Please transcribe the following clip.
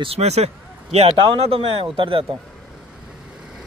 इसमें से ये हटाओ ना तो मैं उतर जाता हूँ।